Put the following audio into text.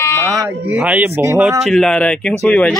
माँ ये भाई ये बहुत चिल्ला रहा है, क्यों, कोई वजह?